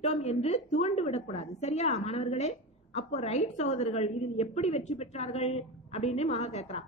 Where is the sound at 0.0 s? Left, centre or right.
Left.